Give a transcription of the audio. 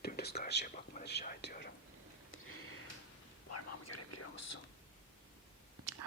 Dümdüz karşıya bakmanı rica ediyorum. Parmağımı görebiliyor musun?